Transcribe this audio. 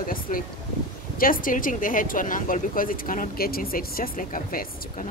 They sleep. Just tilting the head to an angle because it cannot get inside. It's just like a vest. You cannot.